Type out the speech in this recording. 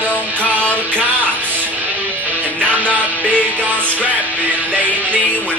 Don't call the cops. And I'm not big on scrapping lately. When